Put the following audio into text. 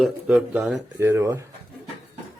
4 tane yeri var.